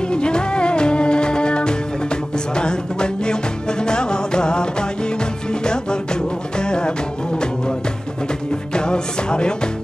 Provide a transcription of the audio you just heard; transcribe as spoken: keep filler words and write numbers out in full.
جها. مقصران تولي أغنى غضار رايي وانفيا درجو تابوي. يفكا الصحري.